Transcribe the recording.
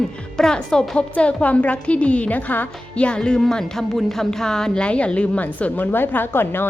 ประสบพบเจอความรักที่ดีนะคะ อย่าลืมหมั่นทำบุญทำทาน และอย่าลืมหมั่นสวดมนต์ไหว้พระก่อนนอน